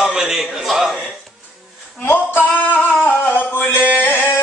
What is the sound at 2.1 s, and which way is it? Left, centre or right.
Music, left.